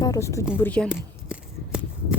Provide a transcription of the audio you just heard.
Ростуть бур'яни.